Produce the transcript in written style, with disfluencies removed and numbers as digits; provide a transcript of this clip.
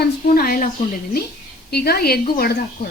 ಒಂದು spoon oil ಹಾಕ್ಕೊಂಡಿದ್ದೀನಿ. ಈಗ ಎಗ್ ಒಡೆದು ಹಾಕ್ಕೊಳ್ಳೋಣ.